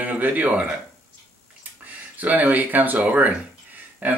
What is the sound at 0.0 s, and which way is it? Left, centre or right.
Speech, right.